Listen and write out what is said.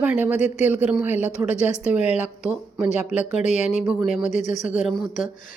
भांड्यामध्ये तेल गरम व्हायला थोडं जास्त वेळ लागतो, म्हणजे आपलं कढई आणि भगुण्यामध्ये जसं गरम होतं.